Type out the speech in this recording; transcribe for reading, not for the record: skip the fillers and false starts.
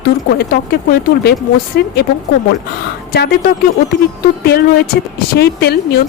দূর করে ত্বককে করে তুলবে মসৃণ এবং কোমল। যাদের ত্বকে অতিরিক্ত তেল রয়েছে সেই তেল।